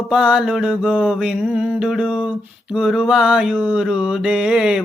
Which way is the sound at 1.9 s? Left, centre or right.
Centre.